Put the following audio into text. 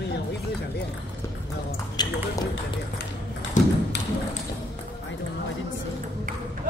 我一直想练，你知道吗？有的时候想练。 I don't know. I didn't see.